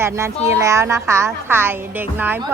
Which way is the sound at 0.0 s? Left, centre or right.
Centre.